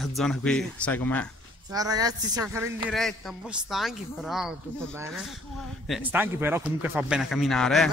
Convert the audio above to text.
Zona qui, sai com'è. Ciao ragazzi, siamo ancora in diretta, un po' stanchi però tutto bene. Stanchi però comunque fa bene a camminare.